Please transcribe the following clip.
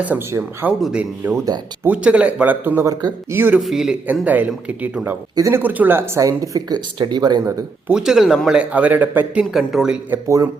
സംശയം, how do they know that? പൂച്ചകളെ വളർത്തുന്നവർക്ക് ഈ ഒരു ഫീല് എന്തായാലും കിട്ടിയിട്ടുണ്ടാവും. ഇതിനെക്കുറിച്ചുള്ള സയന്റിഫിക് സ്റ്റഡി പറയുന്നത്, പൂച്ചകൾ നമ്മളെ അവരുടെ പെറ്റിൻ കൺട്രോളിൽ എപ്പോഴും